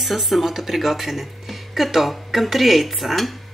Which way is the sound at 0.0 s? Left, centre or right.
Centre.